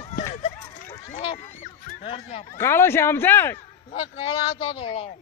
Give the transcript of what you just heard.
कालो श्याम से। काला तो धोला।